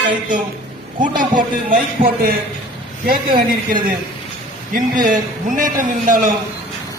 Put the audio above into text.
கழித்தும் கூட்டம் போட்டு மைக் போட்டு கேட்க வேண்டியிருக்கிறது. இன்று முன்னேற்றம் இருந்தாலும்.